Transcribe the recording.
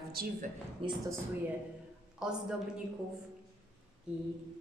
Prawdziwy, nie stosuje ozdobników i